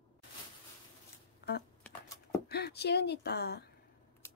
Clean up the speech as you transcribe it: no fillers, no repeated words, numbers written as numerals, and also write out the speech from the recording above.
아, 시은이다.